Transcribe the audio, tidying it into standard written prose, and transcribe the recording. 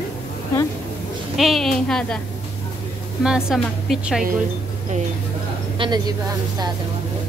ها؟ إيه هذا ماء سمك بيتشا يقول. إيه أنا أجيب أمس هذا.